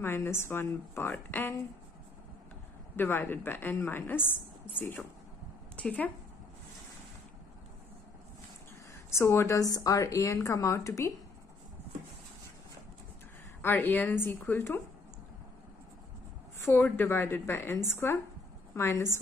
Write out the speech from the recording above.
Minus 1 bar n divided by n minus 0. ठीक है? So what does our an come out to be? Our an is equal to 4 divided by n square minus